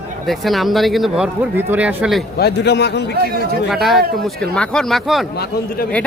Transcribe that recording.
দেখছেন আমদানি কিন্তু ভরপুর, ভিতরে আসলে ভাই দুটো মাখন বিক্রি করেছি। ঢোকাটা একটু মুশকিল। মাখন মাখন মাখন দুটো। এটা।